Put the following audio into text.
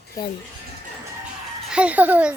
Yan. Hello.